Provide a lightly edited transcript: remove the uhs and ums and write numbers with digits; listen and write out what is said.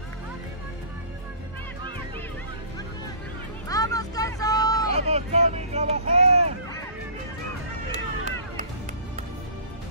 ¡Vamos, Queso! ¡Vamos, Tommy, trabajar!